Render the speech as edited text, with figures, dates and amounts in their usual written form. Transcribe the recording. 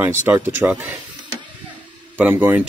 And start the truck, but I'm going